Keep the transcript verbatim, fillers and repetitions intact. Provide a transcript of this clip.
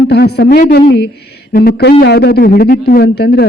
ಸಮಯದಲ್ಲಿ ನಮ್ಮ ಕೈ ಯಾವ್ದಾದ್ರು ಹಿಡಿದಿತ್ತು ಅಂತಂದ್ರ.